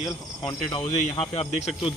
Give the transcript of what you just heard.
Real haunted house है। यहाँ पे आप देख सकते हो।